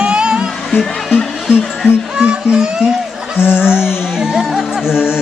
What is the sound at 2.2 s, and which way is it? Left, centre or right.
Speech, centre.